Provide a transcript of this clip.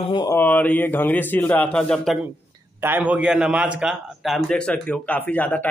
हूँ और ये घंघरी सील रहा था जब तक टाइम हो गया नमाज का। टाइम देख सकते हो काफ़ी ज़्यादा टाइम।